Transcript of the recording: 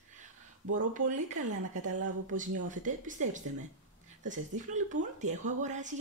Μπορώ πολύ καλά να καταλάβω πώς νιώθετε, πιστέψτε με. Θα σας δείχνω λοιπόν τι έχω αγοράσει.